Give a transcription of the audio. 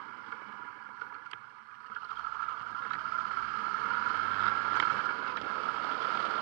(no speech)